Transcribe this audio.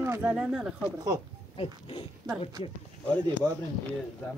زلنه خبره. خب. آره دیگه باید بریم یه.